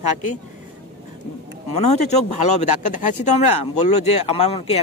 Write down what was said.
থাকি। মনে হচ্ছে চোখ ভালো হবে, ডাক্তার দেখাচ্ছি তো আমরা, বললো যে আমার মনে কি।